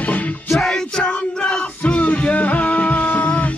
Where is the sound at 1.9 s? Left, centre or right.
Left.